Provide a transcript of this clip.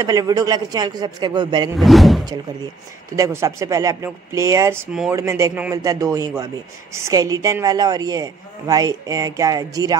पहले वीडियो को like, channel को सब्सक्राइब करो, बेल आइकन चालू कर दिए। तो देखो सबसे पहले अपने को प्लेयर्स मोड में देखने को मिलता है दो ही को, अभी स्केलेटन वाला और ये भाई क्या जीरा।